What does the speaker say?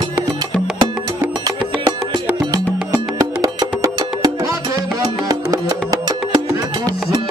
Mwen té dan lakou, sé konsa.